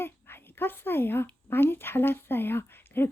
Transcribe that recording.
많이 컸어요. 많이 자랐어요. 그리고.